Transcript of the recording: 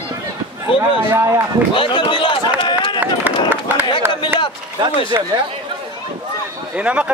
Ja, goed. Lekker Milad. Lekker Milad. Dat is hem, hè?